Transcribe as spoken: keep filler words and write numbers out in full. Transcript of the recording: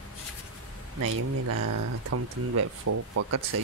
Này giống như là thông tin về phuộc và cách sử.